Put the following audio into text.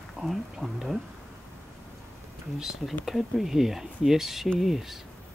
Iuplunder is little Cadbury here. Yes, she is.